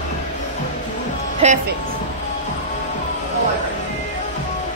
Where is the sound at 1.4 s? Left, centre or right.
Right.